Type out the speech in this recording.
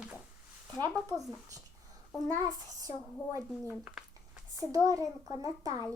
Треба позначити. У нас сьогодні Сидоренко Наталія.